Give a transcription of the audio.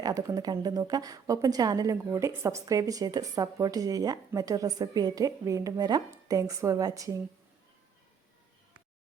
അതൊക്കെ ഒന്ന് കണ്ടു നോക്കുക. ഒപ്പം ചാനലും കൂടി സബ്സ്ക്രൈബ് ചെയ്ത് സപ്പോർട്ട് ചെയ്യുക. മറ്റൊരു റെസിപ്പിയായിട്ട് വീണ്ടും വരാം. Thanks for watching.